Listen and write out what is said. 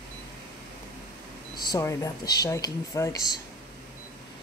Sorry about the shaking, folks.